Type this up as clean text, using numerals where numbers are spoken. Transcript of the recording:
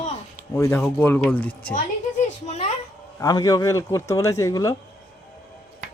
ওই দেখো গোল গোল দিচ্ছে। লিখেছিস মনে? আমি কি ওকে করতে বলেছি এগুলো?